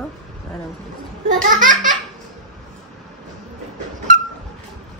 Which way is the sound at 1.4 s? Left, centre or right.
Right.